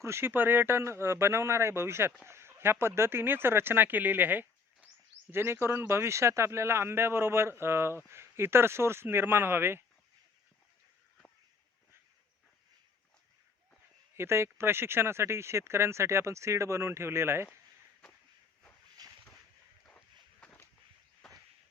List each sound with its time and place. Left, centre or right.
0.0 s a man's voice: right
5.3 s a man's voice: right
14.2 s a man's voice: right
19.0 s a sound: right
21.2 s walk: centre